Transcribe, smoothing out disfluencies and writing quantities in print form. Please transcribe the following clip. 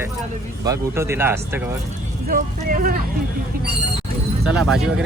बघ, उठव तिला, हसतं का बघ. चला, भाजी वगैरे.